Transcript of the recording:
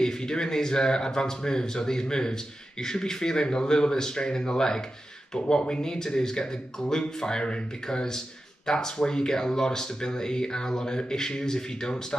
If you're doing these advanced moves or these moves, you should be feeling a little bit of strain in the leg. But what we need to do is get the glute firing, because that's where you get a lot of stability and a lot of issues if you don't start.